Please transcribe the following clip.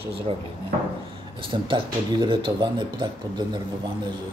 Zrobię, nie? Jestem tak podirytowany, tak poddenerwowany, że...